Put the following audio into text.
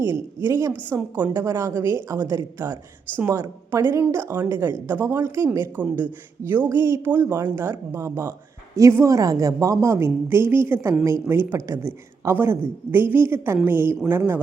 இறையம்சம் கொண்டவராகவே அவதரித்தார். சுமார் 12 ஆண்டுகள் தவ வாழ்க்கை மேற்கொண்டு யோகியைப் போல் வாழ்ந்தார் பாபா. இவ்வாறாக பாபாவின் தெய்வீக தன்மை வெளிப்பட்டது. அவரது தெய்வீக தன்மையை உணர்ந்தவர்.